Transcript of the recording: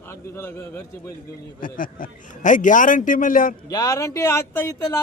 8 दिवसाला घरचे बैल घेऊन हे करायचे. हे गॅरंटी म्हणल्यावर. गॅरंटी आता इथं.